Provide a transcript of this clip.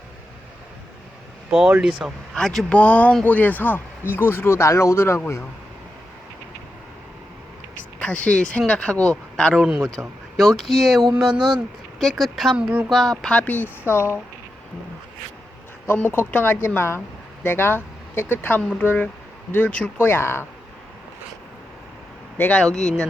멀리서 아주 먼 곳에서 이곳으로 날라오더라고요. 다시 생각하고 날아오는 거죠. 여기에 오면은 깨끗한 물과 밥이 있어. 너무 걱정하지 마. 내가 깨끗한 물을 늘 줄 거야. 내가 여기 있는.